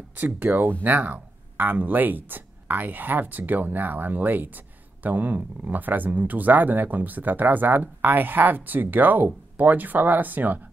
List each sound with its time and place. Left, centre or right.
0.2 s speech: right